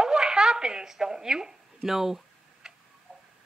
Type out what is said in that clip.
What happens, don't you? No.